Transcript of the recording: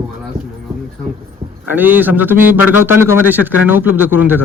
मला असं म्हणून आम्ही सांगतो. आणि समजा तुम्ही भडगाव तालुक्यामध्ये शेतकऱ्यांना उपलब्ध करून देता.